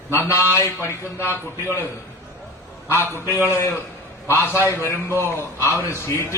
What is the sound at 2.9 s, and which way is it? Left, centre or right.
A man's voice, left.